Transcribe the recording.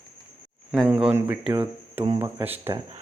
ನಂಗೆ ಅವ್ನು ಬಿಟ್ಟಿರೋದು ತುಂಬ ಕಷ್ಟ.